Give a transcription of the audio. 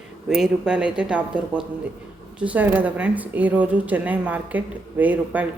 1000 రూపాయలు అయితే టాప్ ధర పోతుంది. చూసారు కదా ఫ్రెండ్స్, ఈరోజు చెన్నై మార్కెట్ 1000 రూపాయలు.